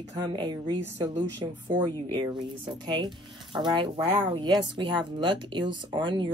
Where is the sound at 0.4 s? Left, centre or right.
Centre.